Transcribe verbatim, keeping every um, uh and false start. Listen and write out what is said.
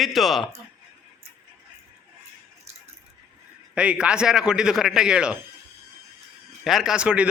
ಇತ್ತು. ಏಯ್, ಕಾಸು ಯಾರ ಕೊಟ್ಟಿದ್ದು? ಕರೆಕ್ಟಾಗಿ ಹೇಳು, ಯಾರು ಕಾಸು ಕೊಟ್ಟಿದ್ದು?